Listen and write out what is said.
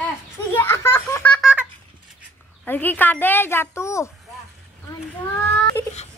Tinggi amat. Lagi kade jatuh. Anjay.